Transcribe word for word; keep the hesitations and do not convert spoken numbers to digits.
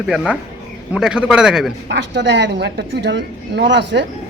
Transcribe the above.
Pair না, মোট একসাথে কয়টা দেখাইবেন? পাঁচটা দেখা দিব, একটা চুইঠাল নর আছে।